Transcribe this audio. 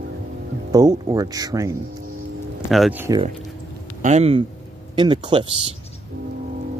Boat or a train? Here. I'm in the cliffs.